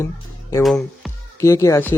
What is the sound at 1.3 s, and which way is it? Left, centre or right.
Speech, left.